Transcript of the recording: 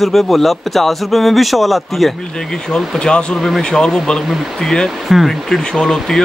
रुपये बोला, 50 रुपये में भी शॉल आती है? मिल जाएगी शॉल 50 रुपये में। शॉल वो बल्क में बिकती है, प्रिंटेड शॉल होती है।